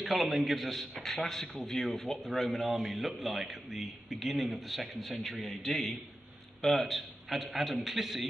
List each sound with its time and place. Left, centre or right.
0.0 s a man's voice: centre